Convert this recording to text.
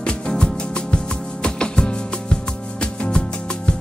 (no speech)